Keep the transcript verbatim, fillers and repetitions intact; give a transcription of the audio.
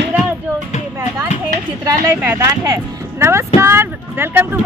पूरा जो ये मैदान है, चित्रालय मैदान है। नमस्कार, welcome to.